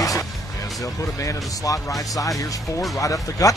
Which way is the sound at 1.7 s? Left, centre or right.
Left.